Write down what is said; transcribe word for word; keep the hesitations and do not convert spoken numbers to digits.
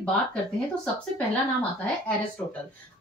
बात करते हैं तो सबसे पहला नाम आता है एरिस्टोटल।